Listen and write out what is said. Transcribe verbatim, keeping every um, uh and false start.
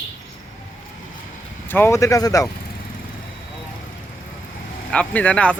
সভাপতির কাছে দাও। আপনি জানেন।